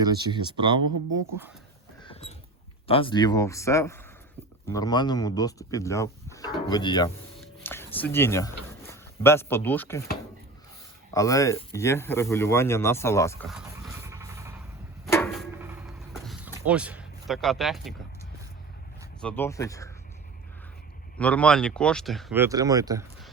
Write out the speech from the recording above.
Рычаги з правого боку та з лівого, все в нормальному доступі для водія. Сидіння без подушки, але є регулювання на салазках. Ось така техніка. За досить нормальні кошти ви отримаєте.